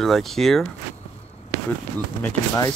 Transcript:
Like here, make it nice.